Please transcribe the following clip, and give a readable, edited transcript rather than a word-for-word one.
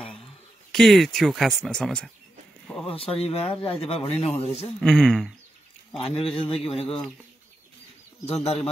के थियो खासमा समस्या? अब शनिबार आइतबार भन्ने नहुँदो रहेछ। हामीहरूको जिन्दगी भनेको जनताको।